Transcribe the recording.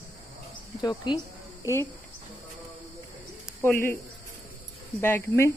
जो कि एक पॉली बैग में।